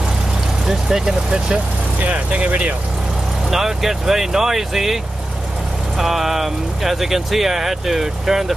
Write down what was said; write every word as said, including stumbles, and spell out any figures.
Just taking a picture? Yeah, take a video. Now it gets very noisy. Um, as you can see, I had to turn the